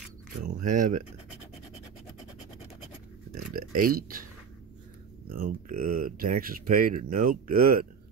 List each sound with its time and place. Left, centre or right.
0.6 s speech: right
3.5 s speech: right
5.3 s speech: right
5.8 s speech: right
6.0 s speech: right